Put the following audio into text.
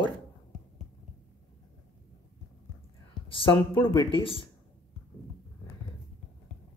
संपूर्ण ब्रिटिश।